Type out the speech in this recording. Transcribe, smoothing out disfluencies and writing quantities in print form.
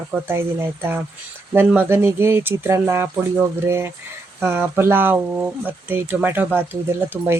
ಮಾಡ್ಕೋತಾ ಇದ್ದೀನಿ ಆಯಿತಾ. ನನ್ನ ಮಗನಿಗೆ ಚಿತ್ರಾನ್ನ, ಪುಳಿಯೋಗರೆ, ಪಲಾವು ಮತ್ತು ಟೊಮ್ಯಾಟೊ ಬಾತು ಇದೆಲ್ಲ ತುಂಬ.